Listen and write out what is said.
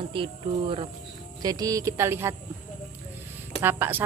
Tidur. Jadi kita lihat bapak.